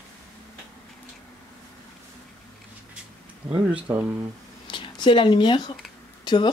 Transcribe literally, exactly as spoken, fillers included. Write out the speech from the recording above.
Oui, juste un... C'est la lumière. Tu vas voir.